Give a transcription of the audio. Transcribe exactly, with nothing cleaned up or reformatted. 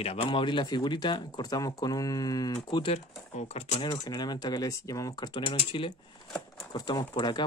Mira, vamos a abrir la figurita, cortamos con un cúter o cartonero, generalmente acá les llamamos cartonero en Chile. Cortamos por acá.